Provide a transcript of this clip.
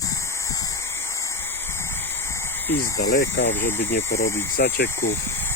I z daleka, żeby nie porobić zacieków.